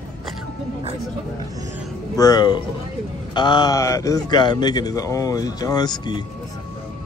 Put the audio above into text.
Bro. Ah, this guy making his own Johnski.